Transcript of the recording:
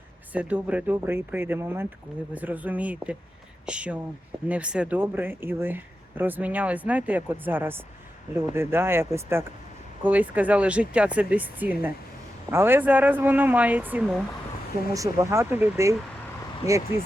Все добре, добре, і прийде момент, коли ви зрозумієте, що не все добре, і ви розмінялись. Знаєте, як от зараз люди, да, якось так, колись сказали, життя це безцінне. Але зараз воно має ціну, тому що багато людей, які